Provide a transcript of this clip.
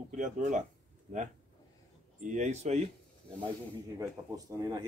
Criador lá, né? E é isso aí. É mais um vídeo que a gente vai estar postando aí na rede.